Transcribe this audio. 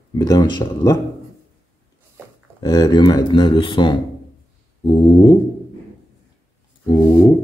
نبداو ان شاء الله. اليوم عندنا le son ou.